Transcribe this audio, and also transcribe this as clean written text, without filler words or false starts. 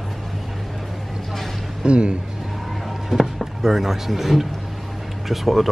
Very nice indeed. Just what the